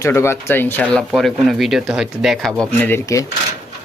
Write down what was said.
ছোট বাচ্চা, ইনশাল্লাহ পরে কোনো ভিডিওতে হয়তো দেখাবো আপনাদেরকে।